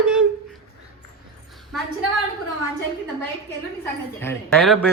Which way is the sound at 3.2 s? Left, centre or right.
Centre.